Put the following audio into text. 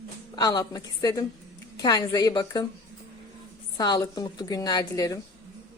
Anlatmak istedim. Kendinize iyi bakın. Sağlıklı, mutlu günler dilerim.